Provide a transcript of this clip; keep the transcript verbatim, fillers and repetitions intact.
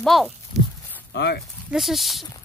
Ball. All right. This is.